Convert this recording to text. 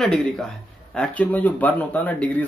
Degree का है। Actual में जो बर्न होता है ना डिग्री।